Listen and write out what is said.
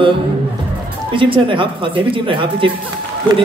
พี่จิ๊บเชิญหน่อยครับขอเสียงพี่จิ๊บหน่อยครับพี่จิ๊บพูด